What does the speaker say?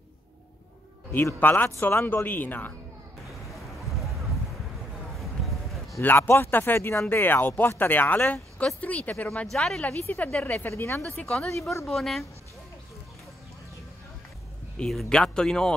Il Palazzo Landolina. La Porta Ferdinandea o Porta Reale, costruita per omaggiare la visita del re Ferdinando II di Borbone. Il Gatto di Noto.